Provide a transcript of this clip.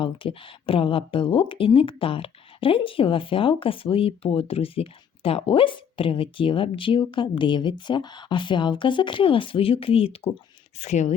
Брала пилок і нектар. Раділа фіалка своїй подрузі. Та ось прилетіла бджілка, дивиться, а фіалка закрила свою квітку. Схилила.